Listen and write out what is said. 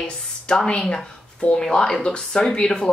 A stunning formula. It looks so beautiful.